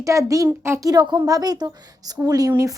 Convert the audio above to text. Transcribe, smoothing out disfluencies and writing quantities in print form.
দিন একই রকমভাবেই তো স্কুল ইউনিফর্ম।